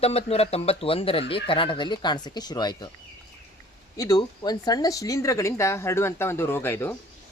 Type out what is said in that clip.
1991ರಲ್ಲಿ ಕರ್ನಾಟಕದಲ್ಲಿ ಕಾಣಿಸೋಕ್ಕೆ ಶುರುವಾಯಿತು. ಇದು ಒಂದು ಸಣ್ಣ ಶಿಲೀಂಧ್ರಗಳಿಂದ ಹರಡುವಂಥ ಒಂದು ರೋಗ ಇದು.